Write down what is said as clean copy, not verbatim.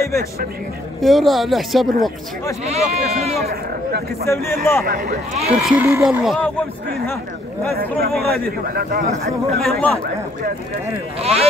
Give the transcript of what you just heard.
يا على حساب الوقت. واش من وقت، اش من وقت؟ كسب لي الله. كلشي لينا الله. هو مسكين، ها هاز خروفو غادي. الله.